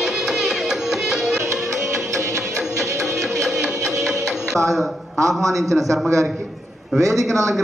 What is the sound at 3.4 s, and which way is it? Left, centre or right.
Music, centre.